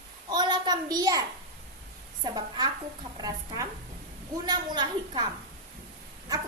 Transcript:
Ola kam mbiar, sabap Aku kap ras kam, guna mulahi kam. Aku